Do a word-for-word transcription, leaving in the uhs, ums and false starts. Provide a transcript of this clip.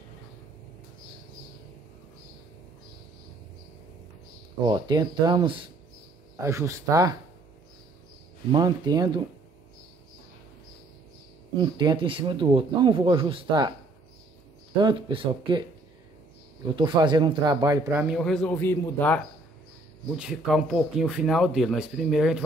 Ó, tentamos ajustar mantendo um tento em cima do outro. Não vou ajustar tanto, pessoal, porque eu tô fazendo um trabalho para mim, eu resolvi mudar, modificar um pouquinho o final dele. Mas primeiro a gente